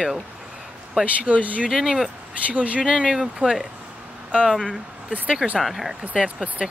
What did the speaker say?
But she goes, you didn't even put the stickers on her, because they have to put